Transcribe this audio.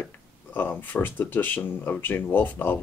First edition of Gene Wolfe novel.